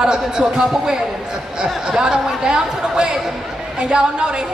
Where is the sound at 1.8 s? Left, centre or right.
Centre.